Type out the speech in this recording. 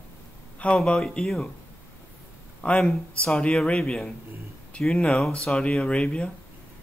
How about you? I'm Saudi Arabian. Do you know Saudi Arabia?